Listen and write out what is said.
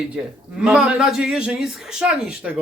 Mam nadzieję, że nie schrzanisz tego.